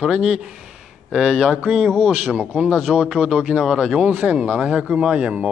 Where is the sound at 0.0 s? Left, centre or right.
Centre.